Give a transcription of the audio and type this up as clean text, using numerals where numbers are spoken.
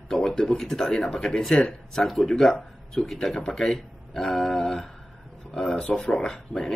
Top water pun kita tak boleh nak pakai pensel, sangkut juga. So kita akan pakai soft rock lah. Banyak.